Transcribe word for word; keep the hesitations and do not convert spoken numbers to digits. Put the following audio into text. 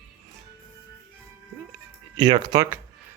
Як так?